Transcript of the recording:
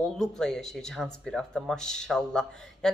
Bollukla yaşayacağınız bir hafta maşallah. Yani.